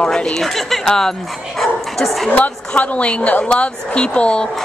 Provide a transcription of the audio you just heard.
Already. Just loves cuddling, loves people.